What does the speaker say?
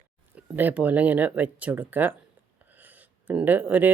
ഇതേപോലെ ഇങ്ങനെ വെച്ച് കൊടുക്കുക. ഉണ്ട് ഒരു.